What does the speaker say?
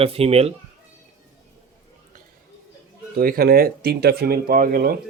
Female. তো এখানে তিনটা ফিমেল পাওয়া গেল।